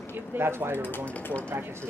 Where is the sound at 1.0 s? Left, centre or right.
Left.